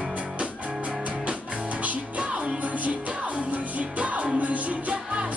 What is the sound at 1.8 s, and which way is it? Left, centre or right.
Music, right.